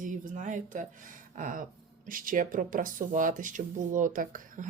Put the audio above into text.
Знаєте, ще пропрасувати, щоб було так.